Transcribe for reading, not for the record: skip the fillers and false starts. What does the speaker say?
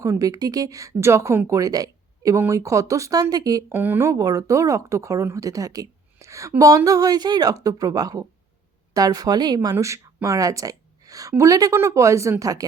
ব্যক্তিকে জখম করে দেয় এবং ওই ক্ষতস্থান থেকে অনবরত রক্তক্ষরণ হতে থাকে, বন্ধ হয়ে যায় রক্তপ্রবাহ, তার ফলে মানুষ মারা যায়। বুলেটে কোনো পয়জন থাকে।